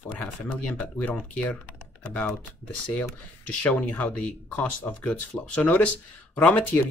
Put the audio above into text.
For half a million, but we don't care about the sale. Just showing you how the cost of goods flow. So notice raw material.